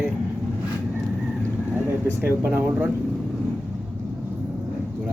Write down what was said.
Ay, pis kayo panahon ron.